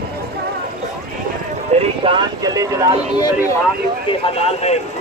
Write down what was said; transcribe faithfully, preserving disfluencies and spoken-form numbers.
तेरी शान जल्ले जलाल मेरी मां रिज़्क़ हलाल है।